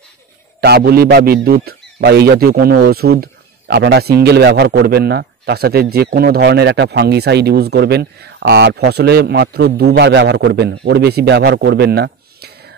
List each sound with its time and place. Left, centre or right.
0.6 s a man's voice: right